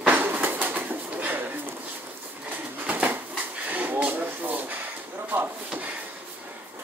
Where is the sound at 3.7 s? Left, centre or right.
Right.